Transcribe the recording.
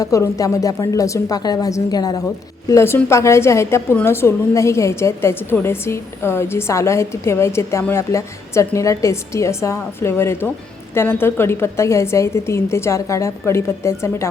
करून त्यामध्ये आपण लसूण पाकळ्या भाजून घेणार आहोत. लसूण पाकळ्या ज्या आहेत त्या पूर्ण सोलून नाही घ्यायच्या आहेत, त्याची थोडीशी जी सालं आहेत ती ठेवायची आहेत, त्यामुळे आपल्या चटणीला टेस्टी असा फ्लेवर येतो. त्यानंतर कढीपत्ता घ्यायचा आहे, ते 3 ते 4 काड्या कढीपत्त्याचा मी.